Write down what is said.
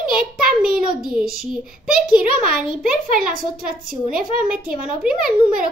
Lineetta meno 10, perché i romani per fare la sottrazione mettevano prima il numero.